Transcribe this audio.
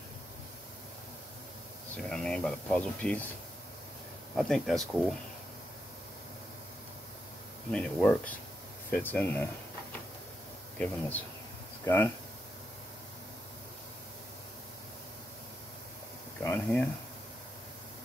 See what I mean by the puzzle piece? I think that's cool. I mean, it works. Fits in there. Give him his gun. Gun here.